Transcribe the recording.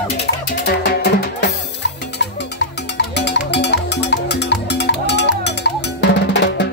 (no speech)